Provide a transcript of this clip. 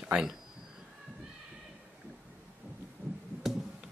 Ein.